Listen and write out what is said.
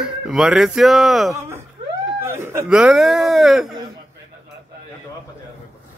Mauricio. Dale.